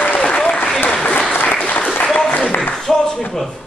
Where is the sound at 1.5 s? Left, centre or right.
Left.